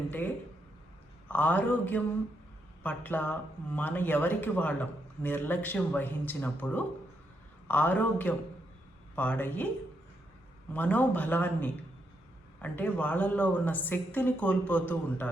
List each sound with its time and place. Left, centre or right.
1.3 s a man's voice: centre
10.8 s speech: centre